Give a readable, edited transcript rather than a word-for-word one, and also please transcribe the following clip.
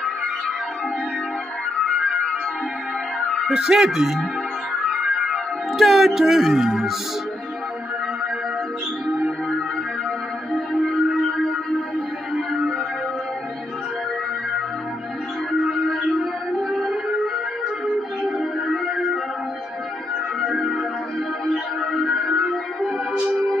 Presenting the Days.